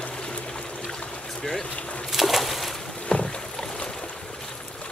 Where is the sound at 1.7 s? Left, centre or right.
Left.